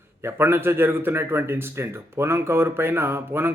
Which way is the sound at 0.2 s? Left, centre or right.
Right.